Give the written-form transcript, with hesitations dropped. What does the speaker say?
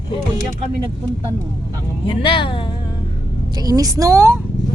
Oo, diyan kami nagpunta noon. Yan na. Kainis, no?